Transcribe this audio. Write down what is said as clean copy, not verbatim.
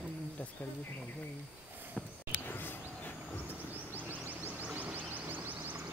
Tusker भी खड़ा है।